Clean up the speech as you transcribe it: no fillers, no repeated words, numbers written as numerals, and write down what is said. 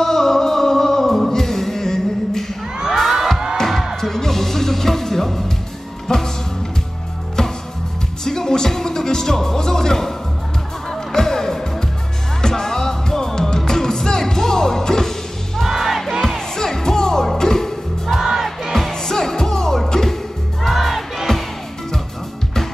Yeah. 저 인이어 목소리 좀 키워주세요. 박수, 박수. 지금 오시는 분도 계시죠? 어서 오세요. 네. 자, 1, 2, say 폴킴! Say 폴킴! Say 폴킴! 감사합니다.